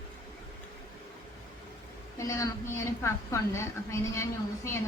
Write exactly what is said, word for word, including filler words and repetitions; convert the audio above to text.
പിന്നെ നമുക്ക് ഈ ഒരു പഫുണ്ട്. അപ്പോൾ ഇത് ഞാൻ യൂസ് ചെയ്ത്.